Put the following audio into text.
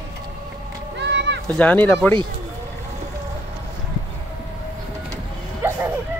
तो जानी ला पड़ी।